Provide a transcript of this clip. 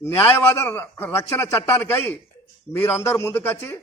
న్యాయవాద రక్షణ చట్టానికై మీరందరూ ముందుకొచ్చి.